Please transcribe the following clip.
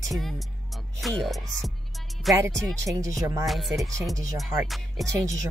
Gratitude heals. Gratitude changes your mindset. It changes your heart. It changes your